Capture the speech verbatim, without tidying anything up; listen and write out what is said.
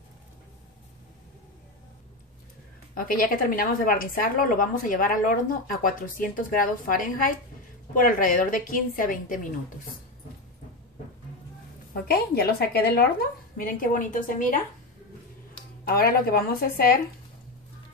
Ok, ya que terminamos de barnizarlo, lo vamos a llevar al horno a cuatrocientos grados Fahrenheit por alrededor de quince a veinte minutos. Ok, ya lo saqué del horno. Miren qué bonito se mira. Ahora lo que vamos a hacer